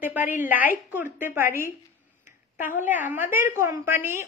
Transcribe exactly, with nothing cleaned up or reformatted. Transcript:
পারি, লাইক করতে পারি, তাহলে আমাদের কোম্পানি।